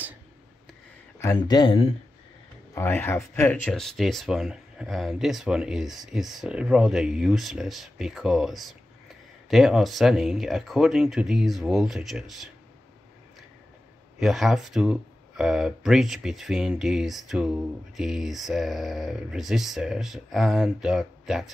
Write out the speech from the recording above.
And then I have purchased this one, and this one is rather useless because they are selling according to these voltages. You have to bridge between these two resistors and that.